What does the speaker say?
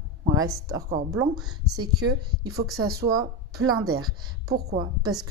reste encore blanc, c'est que il faut que ça soit plein d'air. Pourquoi? Parce